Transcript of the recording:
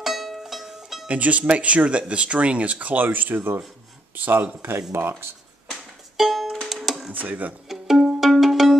And just make sure that the string is close to the side of the peg box. And see the.